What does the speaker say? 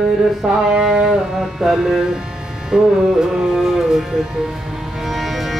रसातल ओटतो.